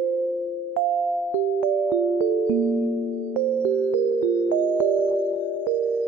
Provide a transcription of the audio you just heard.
(no speech)